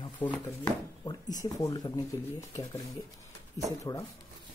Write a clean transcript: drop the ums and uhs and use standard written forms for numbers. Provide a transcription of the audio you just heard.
यहाँ फोल्ड करेंगे और इसे फोल्ड करने के लिए क्या करेंगे, इसे थोड़ा।